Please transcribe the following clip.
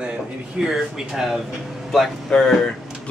And in here we have black or